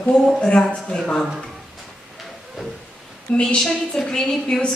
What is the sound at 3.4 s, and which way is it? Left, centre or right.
A woman's voice, centre.